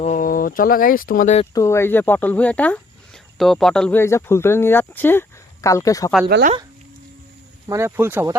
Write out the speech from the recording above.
তো চলো গাইস, তোমাদের একটু এই যে পটল ভুঁই এটা, তো পটল ভুঁই এই যে ফুল তুলে নিয়ে যাচ্ছে, কালকে সকালবেলা মানে ফুল ছবো।